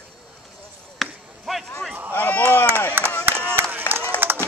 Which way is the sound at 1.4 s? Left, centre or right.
Centre.